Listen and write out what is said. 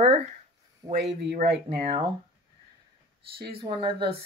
Wavy right now. She's one of the